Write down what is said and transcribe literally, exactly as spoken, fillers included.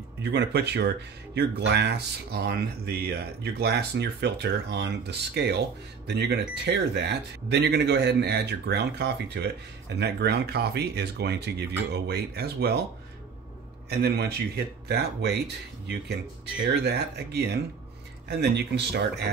You're gonna put your, your glass on the, uh, your glass and your filter on the scale. Then you're gonna tare that. Then you're gonna go ahead and add your ground coffee to it. And that ground coffee is going to give you a weight as well. And then once you hit that weight, you can tare that again, and then you can start adding.